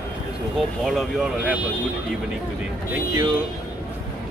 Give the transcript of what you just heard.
So hope all of you all will have a good evening today. Thank you.